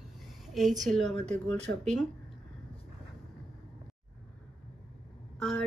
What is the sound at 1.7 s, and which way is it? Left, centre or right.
Speech, right.